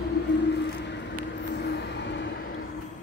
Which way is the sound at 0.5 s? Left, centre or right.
Left.